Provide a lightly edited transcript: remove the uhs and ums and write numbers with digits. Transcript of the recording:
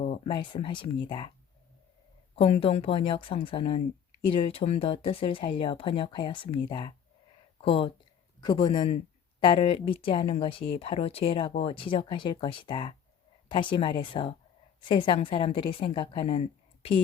말씀하십니다. 공동 번역 성서는 이를 좀 더 뜻을 살려 번역하였습니다. 곧 그분은 나를 믿지 않은 것이 바로 죄라고 지적하실 것이다. 다시 말해서 세상 사람들이 생각하는